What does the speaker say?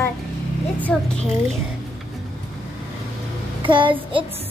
It's okay, 'cause it's